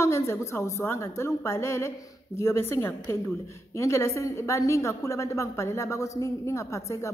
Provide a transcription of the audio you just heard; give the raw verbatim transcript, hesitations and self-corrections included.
Kungenzeka ukuthi awuzwanga, ngicela ungibhalele, ngiyobe sengiyakuphendula ngendlela. Baningi kakhulu abantu abangibhalela bakuthi ningaphatheki.